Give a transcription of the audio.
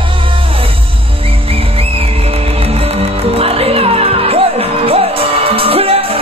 ¡Arriba! ¡Hey, hey!